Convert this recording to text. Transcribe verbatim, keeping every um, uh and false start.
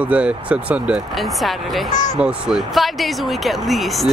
Day except Sunday. And Saturday. Mostly. Five days a week at least.